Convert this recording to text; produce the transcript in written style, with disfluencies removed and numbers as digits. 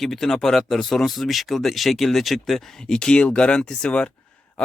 ki bütün aparatları sorunsuz bir şekilde çıktı. 2 yıl garantisi var.